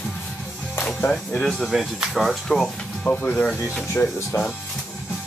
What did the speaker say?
Okay, it is the vintage cards. Cool. Hopefully they're in decent shape this time.